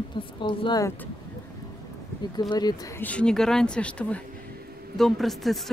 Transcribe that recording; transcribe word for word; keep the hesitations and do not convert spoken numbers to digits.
Сползает и говорит, еще не гарантия, чтобы дом простоит.